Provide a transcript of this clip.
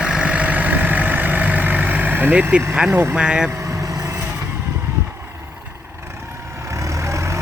อันนี้ติด1,600มาครับ